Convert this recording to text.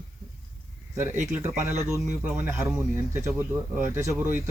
तर 1 लिटर पाण्याला 2 मिलीप्रमाणे हार्मोनी आणि त्याच्याबरोबर इतर.